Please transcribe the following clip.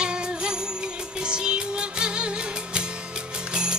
私は。